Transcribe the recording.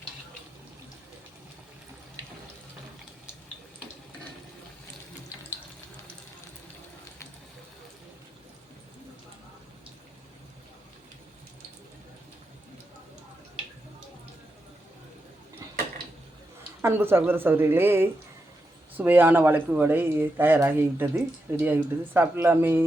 அன்பு சகோதர சகோதரிகளே, சுவையான வாழைப்பூ வடை தயாராகிவிட்டது, ரெடியாகிவிட்டது. சாப்பிடலாமே.